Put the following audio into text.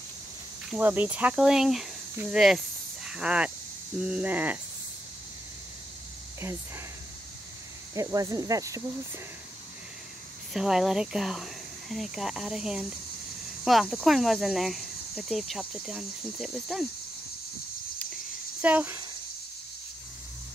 We'll be tackling this hot mess because it wasn't vegetables, so I let it go and it got out of hand. Well, the corn was in there, but Dave chopped it down since it was done. So.